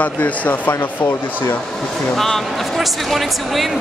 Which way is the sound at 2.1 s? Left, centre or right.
Centre.